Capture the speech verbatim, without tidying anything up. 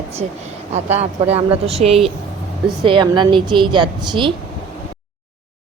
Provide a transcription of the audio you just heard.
আর তারপরে আমরা তো সেই সে আমরা নিচেই যাচ্ছি।